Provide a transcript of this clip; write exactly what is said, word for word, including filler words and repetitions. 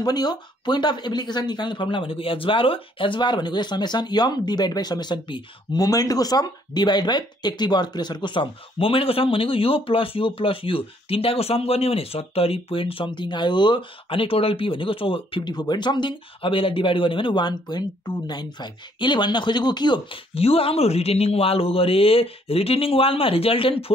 पनि हो। Point of application निकाल्ने फर्मुला भनेको एच बार हो। एच बार भनेको चाहिँ summation M divide by summation P, मोमेन्टको sum divide by active earth प्रेसरको sum. मोमेन्टको sum भनेको यो प्लस यो प्लस यो तिनवटाको सम गर्ने भने सत्तरी पोइन्ट समथिङ आयो। अनि टोटल पी भनेको चौ fifty four point something. अब यसलाई डिभाइड गर्ने भने one point two nine five. यसले भन्न खोजेको के हो, यो हाम्रो रिटेनिङ वाल हो गरे। Retaining वालमा resultant.